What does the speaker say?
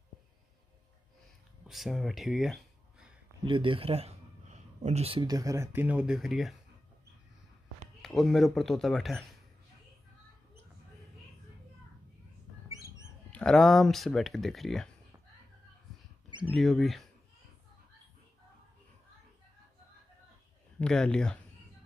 गुस्से में बैठी हुई है। लियो देख रहा है और जूसी भी देख रहा है, तीनों को देख रही है। और मेरे ऊपर तोता बैठा है, आराम से बैठ के देख रही है। लियो भी गया, लियो।